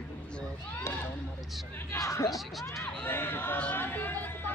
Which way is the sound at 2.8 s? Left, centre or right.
Left.